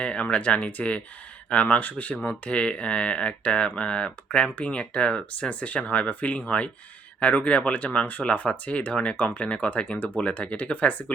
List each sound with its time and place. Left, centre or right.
0.0 s speech: left